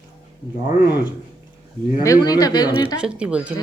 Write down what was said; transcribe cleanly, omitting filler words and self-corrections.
দারুণ হয়েছে। বেগুনিটা। সত্যি বলছি।